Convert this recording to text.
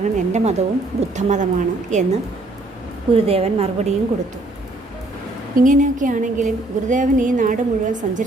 എന്റെ മതവും ബുദ്ധമതമാണ് എന്ന് ഗുരുദേവൻ മറുപടിയും കൊടുത്തു. ഇങ്ങനെയൊക്കെയാണെങ്കിലും ഗുരുദേവൻ ഈ നാട് മുഴുവൻ സഞ്ചരിച്ചു.